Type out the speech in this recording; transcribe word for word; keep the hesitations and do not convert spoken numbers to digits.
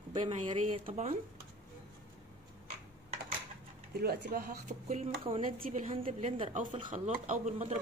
كوباية معياريه طبعا. دلوقتي بقى هخفق كل المكونات دي بال hand blender أو في الخلاط أو بالمضرب.